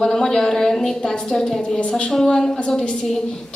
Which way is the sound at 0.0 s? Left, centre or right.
Centre.